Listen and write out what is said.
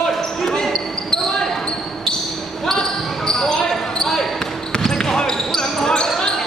呢邊，各位，一，位，係，拎過去，好兩個去。